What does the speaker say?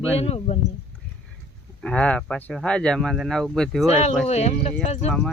બે નો બને. હા, પાછું હાજા માંદા ને આવું બધું હોય. ચાલુ હોય પછી હમણાં પાછું. એકમાં.